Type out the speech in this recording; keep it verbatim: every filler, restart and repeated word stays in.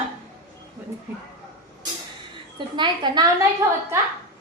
तर नाही का, नाव नाही ठेवत का?